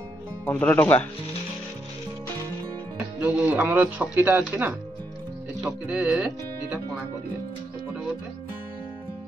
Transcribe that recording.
15 ଟଙ୍କା। ଯେଉଁ ଆମର ଛକିଟା ଅଛି ନା, ଏ ଛକିରେ ଦୁଇଟା କଣା କରିବେ, ଏପଟେ ଗୋଟେ।